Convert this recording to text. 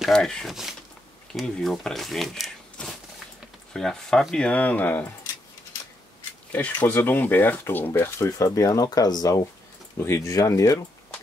Caixa, quem enviou pra gente foi a Fabiana, que é a esposa do Humberto. Humberto e Fabiana é o casal do Rio de Janeiro.